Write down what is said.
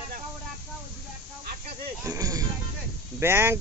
Bank.